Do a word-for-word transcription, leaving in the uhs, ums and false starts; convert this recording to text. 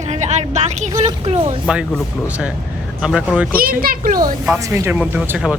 আর আর বাকিগুলো ক্লোজ। বাকিগুলো ক্লোজ, হ্যাঁ। আমরা এখন ওয়েট করছি। তিনটা ক্লোজ। পাঁচ মিনিটের মধ্যে হচ্ছে খাবার।